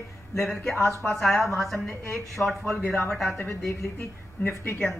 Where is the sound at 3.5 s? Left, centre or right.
Left.